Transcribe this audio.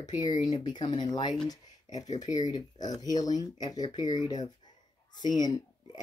A period of becoming enlightened, after a period of healing, after a period of seeing